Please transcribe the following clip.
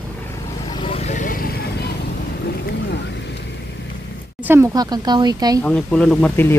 Sa mukha kag kahoy kay. Ang ipulon og martilyo.